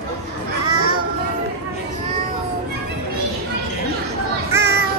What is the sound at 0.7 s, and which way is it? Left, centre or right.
Child singing, right.